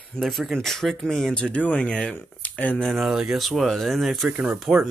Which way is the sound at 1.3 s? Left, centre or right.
Left.